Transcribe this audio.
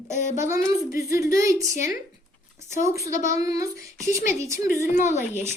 Balonumuz büzüldüğü için, soğuk suda balonumuz şişmediği için büzülme olayı yaşanıyor.